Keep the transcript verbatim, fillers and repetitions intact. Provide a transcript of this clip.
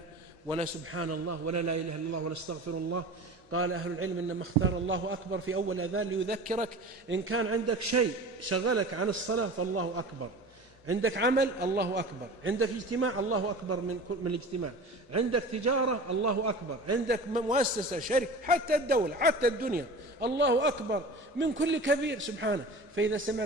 ولا سبحان الله ولا لا إله إلا الله ولا استغفر الله. قال أهل العلم إنما اختار الله أكبر في أول أذان ليذكرك إن كان عندك شيء شغلك عن الصلاة فالله أكبر، عندك عمل الله أكبر، عندك اجتماع الله أكبر من من الاجتماع، عندك تجارة الله أكبر، عندك مؤسسة شركة، حتى الدولة حتى الدنيا الله أكبر من كل كبير سبحانه. فإذا سمعت.